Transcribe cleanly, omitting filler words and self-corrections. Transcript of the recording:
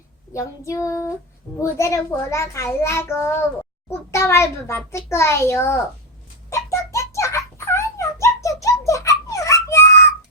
영주 무대를 보러 가려고 꽃다발을 만들 거예요. 깍깍깍깍 안녕 안녕 깍깍깍깍 안녕 안녕.